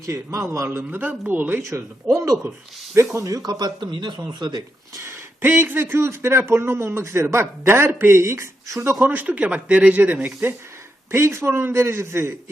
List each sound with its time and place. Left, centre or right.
0.0 s a man's voice: right
0.8 s speech: right
1.7 s a man's voice: right
2.9 s speech: right
3.2 s a man's voice: right
5.0 s speech: right
9.0 s speech: right
11.1 s speech: right